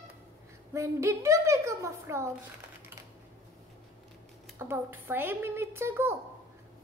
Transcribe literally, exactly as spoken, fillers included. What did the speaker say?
When did you become a frog? About five minutes ago.